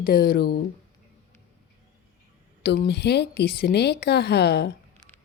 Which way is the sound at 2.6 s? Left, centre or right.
Left.